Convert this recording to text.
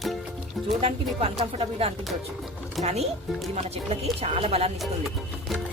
చూడడానికి మీకు అన్కంఫర్టబుల్గా అనిపించవచ్చు, కానీ ఇది మన చెట్లకి చాలా బలాన్ని ఇస్తుంది.